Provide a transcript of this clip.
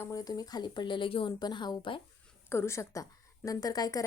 त्यामुळे तुम्ही खाली पडलेले घेऊन पण हा उपाय करू शकता. नंतर काय करायचं?